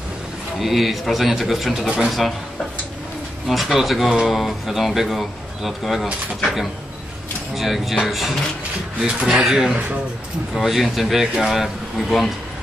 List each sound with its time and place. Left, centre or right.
0.6 s a man's voice: centre
3.4 s a man's voice: centre
9.0 s speech: right
9.4 s a man's voice: centre